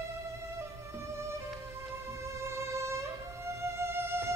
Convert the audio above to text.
(no speech)